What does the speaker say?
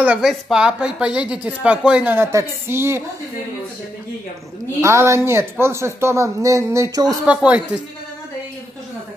Вы с папой поедете спокойно на такси. Тоді я буду. Алла, нет, 5:30, ничего, успокойтесь. Мне когда надо, я еду тоже на такси.